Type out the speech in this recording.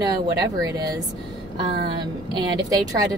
whatever it is. And if they try to